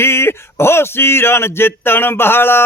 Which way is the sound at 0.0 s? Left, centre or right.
Left.